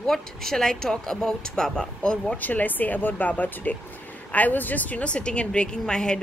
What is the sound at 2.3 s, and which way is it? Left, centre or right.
A woman's voice, left.